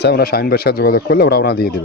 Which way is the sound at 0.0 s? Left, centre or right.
Left.